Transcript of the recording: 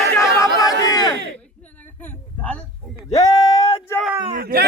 जय जवान.